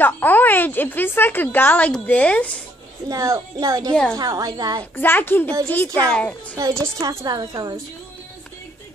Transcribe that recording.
The orange, if it's like a guy like this. No, it doesn't count like that. Because I can defeat that. No, it just counts about the colors.